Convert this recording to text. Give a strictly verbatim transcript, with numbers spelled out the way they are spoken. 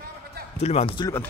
뚫리면 안 돼, 뚫리면 안 돼.